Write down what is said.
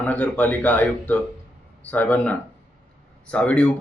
महानगरपालिका आयुक्त साहेबांना सावेडी.